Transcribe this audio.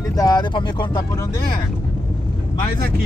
Para me contar por onde é. Mas aqui.